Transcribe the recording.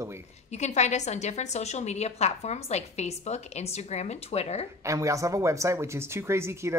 The week. You can find us on different social media platforms like Facebook, Instagram, and Twitter. And we also have a website, which is